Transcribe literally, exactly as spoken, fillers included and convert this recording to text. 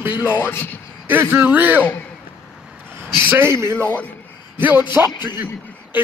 Me, Lord. If you're real, save me, Lord. He'll talk to you.